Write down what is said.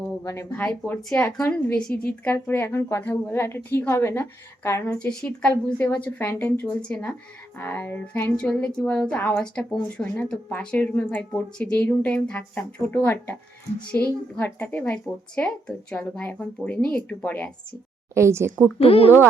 মানে ভাই পড়ছে এখন, বেশি চিৎকার করে এখন কথা বলাটা ঠিক হবে না, কারণ হচ্ছে শীতকাল, বুঝতে পারছো, ফ্যান ট্যান চলছে না। আর ফ্যান চললে কি বলতো আওয়াজটা পৌঁছয় না। তো পাশের রুমে ভাই পড়ছে, যেই রুমটায় আমি থাকতাম ছোটো ঘরটা, সেই ঘরটাতে ভাই পড়ছে। তো চলো ভাই এখন পড়ে নিই, একটু পরে আসছি। এই যে কুট্টু বুড়ো।